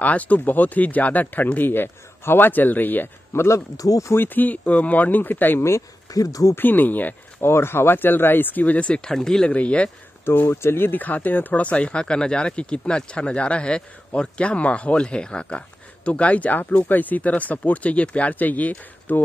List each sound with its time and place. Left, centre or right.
0.0 s speech: left
3.3 s speech: left
4.2 s speech: left
7.3 s speech: left
9.0 s speech: centre
9.5 s speech: left
10.3 s speech: left
10.9 s speech: left